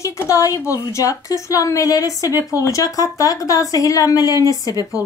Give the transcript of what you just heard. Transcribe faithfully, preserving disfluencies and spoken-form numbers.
Gıdayı bozacak, küflenmelere sebep olacak, hatta gıda zehirlenmelerine sebep olacak.